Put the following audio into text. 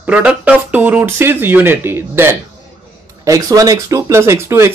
Product of two roots is unity. Then x1 x2 plus x2.